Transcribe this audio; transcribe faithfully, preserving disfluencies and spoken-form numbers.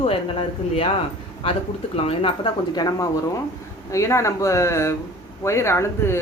ஒயருங்கெல்லாம் இருக்கு இல்லையா, அதை கொடுத்துக்கலாம். ஏன்னா அப்போ தான் கொஞ்சம் கனமாக வரும். ஏன்னா நம்ம ஒயர் அளந்து.